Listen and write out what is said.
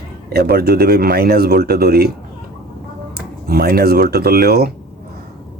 এবার যদি আমি মাইনাস ভোল্টে ধরি, মাইনাস ভোল্টে ধরলেও।